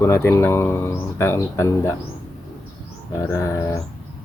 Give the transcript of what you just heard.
Po natin ng tanda para.